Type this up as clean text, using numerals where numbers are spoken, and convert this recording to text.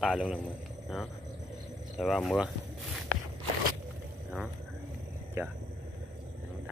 Tài luôn nè mọi người. Đó, sẽ vào mưa. Đó, chờ.